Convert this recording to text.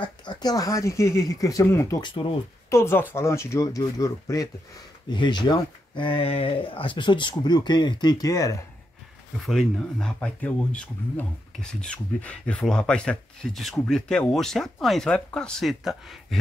Aquela rádio que você montou, que estourou todos os alto-falantes de Ouro Preto e região, as pessoas descobriram quem que era? Eu falei, não, rapaz, até hoje não descobriu não, porque se descobrir... Ele falou, rapaz, se descobrir até hoje, você apanha, você vai pro cacete, tá?